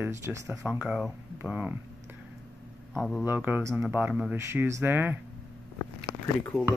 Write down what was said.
Is just the Funko. Boom. All the logos on the bottom of his shoes there. Pretty cool.